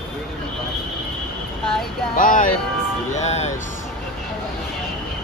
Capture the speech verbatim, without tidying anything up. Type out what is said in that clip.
Bye guys. Bye. Yes.